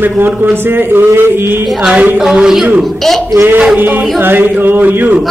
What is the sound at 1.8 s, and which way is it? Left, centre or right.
Speech, right.